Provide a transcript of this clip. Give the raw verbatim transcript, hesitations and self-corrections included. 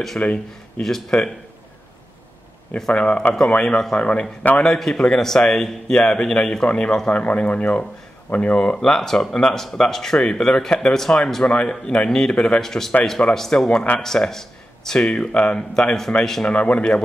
Literally, you just put your phone. I've got my email client running. Now I know people are gonna say, yeah, but you know, you've got an email client running on your on your laptop, and that's that's true. But there are there are times when I you know need a bit of extra space, but I still want access to um, that information, and I want to be able